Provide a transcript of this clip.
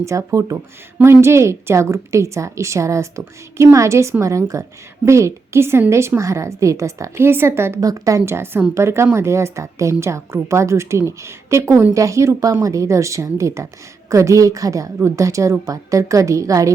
Photo म्हणजे एक जागरूकतेचा इशारा असतो की माझे स्मरण कर. भेट की संदेश महाराज देत असतात. हे सतत भक्तांच्या संपर्कामध्ये असतात. त्यांच्या कृपादृष्टीने ते कोणत्याही रूपामध्ये दर्शन देतात. कधी एखाद्या वृद्धाच्या रूपात तर कधी गाडी.